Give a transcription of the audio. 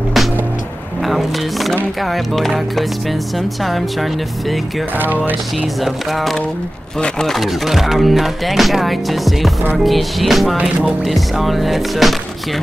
I'm just some guy, but I could spend some time trying to figure out what she's about. But I'm not that guy to say fuck it, she's mine. Hope this song lets her hear.